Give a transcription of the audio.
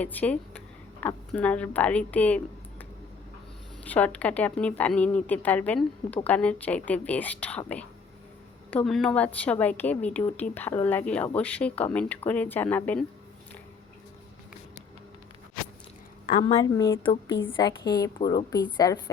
হয়েছে। আপনার বাড়িতে শর্টকাটে আপনি বানিয়ে নিতে পারবেন, দোকানের চাইতে বেস্ট হবে। ধন্যবাদ সবাইকে। ভিডিওটি ভালো লাগলে অবশ্যই কমেন্ট করে জানাবেন। আমার মেয়ে তো পিৎজা খেয়ে পুরো পিৎজার।